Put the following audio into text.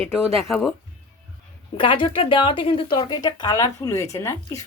এটাও দেখাবো। গাজরটা দেওয়াতে কিন্তু তরকারিটা কালারফুল হয়েছে না, কি।